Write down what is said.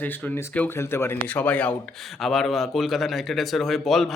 Stoinis কেউ খেলতে পারেনি, সবাই আউট। আবার কলকাতা নাইট রাইডার্সের হয়ে বল।